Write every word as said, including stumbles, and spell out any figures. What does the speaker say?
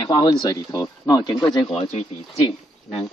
化粪水里头，拢会经过这五个水池，一、两。